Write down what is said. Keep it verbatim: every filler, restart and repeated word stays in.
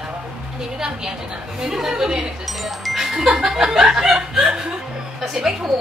อันนี้ไม่ได้เมียเลยนะไม่ได้พูดเองถึงจะเชื่อ แต่ฉันไม่ถูก